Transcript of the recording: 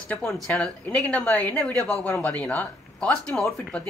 Step one channel. இன்னைக்கு நம்ம என்ன வீடியோ பார்க்க போறோம் பார்த்தீங்கன்னா, காஸ்டியூம் அவுட்ஃபிட் பற்றி.